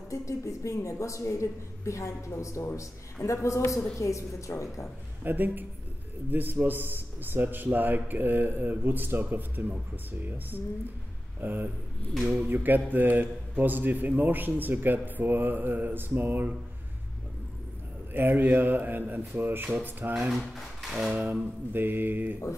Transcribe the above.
TTIP is being negotiated behind closed doors. And that was also the case with the Troika. I think this was such like a Woodstock of democracy, yes? You get the positive emotions, you get for a small area and for a short time the